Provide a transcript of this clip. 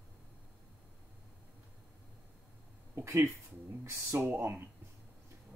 Okay, folks, so,